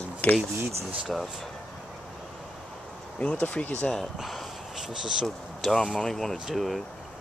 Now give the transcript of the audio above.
Gay weeds and stuff. I mean, what the freak is that? This is so dumb. I don't even want to do it.